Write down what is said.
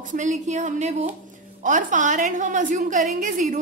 में लिखी है हमने वो, और फार एंड हम अज्यूम करेंगे 0।